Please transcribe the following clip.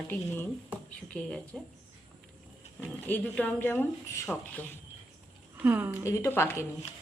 নেই, শুকিয়ে গেছে। এই দুটো আম যেমন শক্ত, এই দুটো পাকেনি।